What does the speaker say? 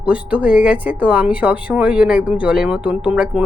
পোস্ত হয়ে গেছে। তো আমি সব সময় ওই জন্য একদম জলের মতন, তোমরা কোনো।